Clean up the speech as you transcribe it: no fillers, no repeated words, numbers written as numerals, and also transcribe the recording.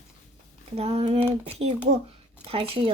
그 다음에 피고 다시.